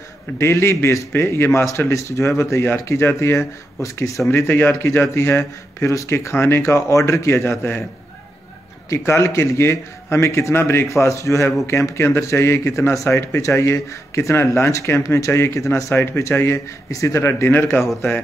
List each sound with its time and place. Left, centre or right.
0.4 s speech: left
4.3 s a man's voice: left
5.9 s speech: left
7.2 s a man's voice: left
8.9 s speech: left
10.9 s speech: left
11.6 s speech: left
15.0 s speech: left
16.9 s speech: left